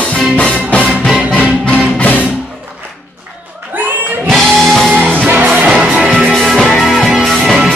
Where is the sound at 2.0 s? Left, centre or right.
Left.